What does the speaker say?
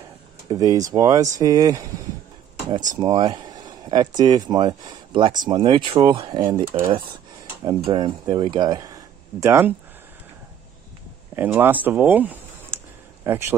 These wires here, that's my active, my black's my neutral, and the earth, and boom, there we go. Done. And last of all, actually